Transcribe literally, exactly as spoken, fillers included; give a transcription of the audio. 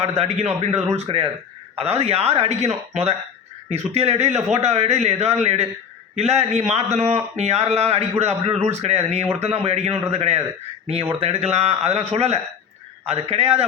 அடுத்து அடிக்கணும் அப்படின்றது ரூல்ஸ் கிடையாது. அதாவது யார் அடிக்கணும் முத, நீ சுத்தியல் எடு, இல்லை ஃபோட்டோ எடு, இல்லை எதாக எடு, இல்லை நீ மாற்றணும், நீ யாரெல்லாம் அடிக்கக்கூடாது அப்படின்ற ரூல்ஸ் கிடையாது. நீ ஒருத்தன் தான் போய் அடிக்கணுன்றது கிடையாது. நீ ஒருத்தன் எடுக்கலாம், அதெல்லாம் சொல்லலை, அது கிடையாது.